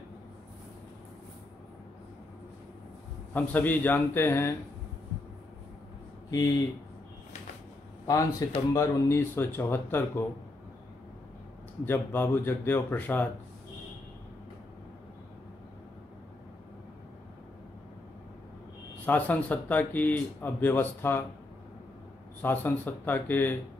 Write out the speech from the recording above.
हम सभी जानते हैं कि 5 सितंबर 1974 को जब बाबू जगदेव प्रसाद शासन सत्ता की अव्यवस्था, शासन सत्ता के